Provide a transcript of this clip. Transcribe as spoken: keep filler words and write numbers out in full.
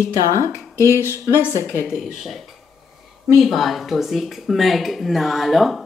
Viták és veszekedések. Mi változik meg nála?